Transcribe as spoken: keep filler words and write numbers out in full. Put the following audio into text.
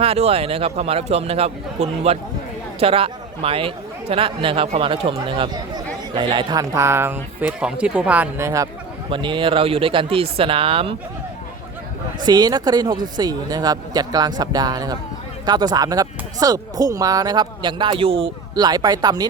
ห้าด้วยนะครับเข้ามารับชมนะครับ คุณวัชระหมายชนะนะครับเข้ามารับชมนะครับ หลาย ๆ ท่านทางเฟซของชิดภูพันธ์นะครับ วันนี้เราอยู่ด้วยกันที่สนาม ศรีนครินทร์หกสิบสี่ นะครับ จัดกลางสัปดาห์นะครับ เก้าต่อ สาม นะครับ เสิร์ฟพุ่งมานะครับยังได้อยู่ไหลไปต่ำนิด